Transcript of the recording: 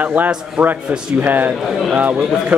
That last breakfast you had with